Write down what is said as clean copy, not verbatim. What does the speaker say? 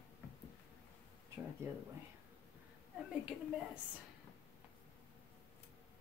Try it the other way. I'm making a mess.